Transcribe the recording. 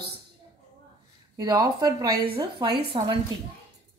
இது offer price 570.